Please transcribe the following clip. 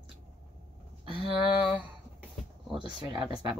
We'll just read out this bad boy.